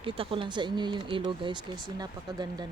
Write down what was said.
Kita ko lang sa inyo yung ilog, guys, kasi napakaganda.